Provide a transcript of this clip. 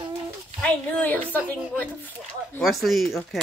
I knew it was something with Wesley, okay.